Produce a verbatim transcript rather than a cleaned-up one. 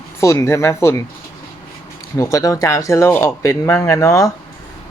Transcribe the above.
ฝุ่นใช่ไหมฝุ่น หนูก็ต้องจามเชื้อโรคออกเป็นมั่งอะเนาะ